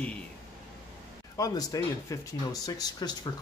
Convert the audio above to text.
On this day in 1506, Christopher